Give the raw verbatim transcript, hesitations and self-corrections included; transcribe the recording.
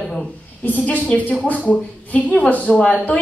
И сидишь мне втихушку фигни возжелая, то.